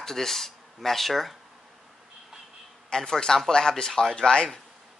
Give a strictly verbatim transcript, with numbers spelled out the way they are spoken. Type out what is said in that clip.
To this measure, and for example, I have this hard drive.